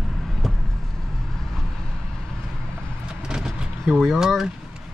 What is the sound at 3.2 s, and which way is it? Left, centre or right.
Vehicle, centre.